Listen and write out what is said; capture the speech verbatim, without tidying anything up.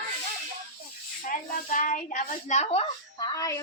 Hello guys, આવાજ લાવો. હાય.